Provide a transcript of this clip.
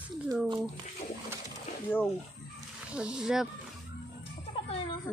Yo. Yo. What's up?